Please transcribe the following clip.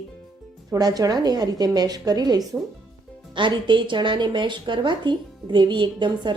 થોડા ચણાને આ રીતે મેશ કરી લઈશું. આ રીતે ચણાને મેશ કરવાથી ગ્રેવી એકદમ સરસ.